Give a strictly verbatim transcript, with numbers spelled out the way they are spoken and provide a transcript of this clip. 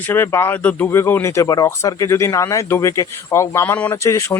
হিসেবে, বা হয়তো দুবেকেও নিতে পারে। অক্সারকে যদি না নেয়, দুবেকে। আমার মনে হচ্ছে যে।